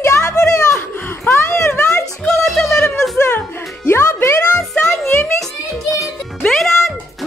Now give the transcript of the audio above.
Gel buraya. Hayır, ver çikolatalarımızı. Ya Beren sen yemiş. Beren.